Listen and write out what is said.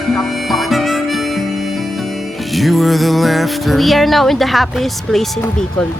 You were the laughter. We are now in the happiest place in Bicol.